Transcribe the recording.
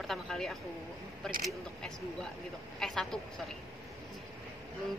Pertama kali aku pergi untuk S2 gitu, S1 sorry.